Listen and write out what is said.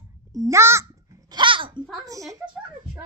Not count. Fine, I just want to try.